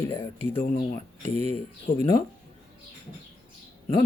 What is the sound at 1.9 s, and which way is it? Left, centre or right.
Speech, left.